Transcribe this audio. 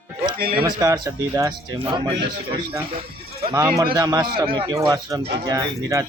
નમસ્કાર, સતીદાસ, જય મા અમર, જય શ્રી કૃષ્ણ. મા અમરધામ આશ્રમ એક એવો આશ્રમ છે જ્યાં નિરાધાર.